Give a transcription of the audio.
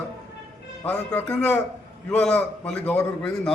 ఆ రకంగా ఇవాళ మళ్ళీ గవర్నర్ పోయింది.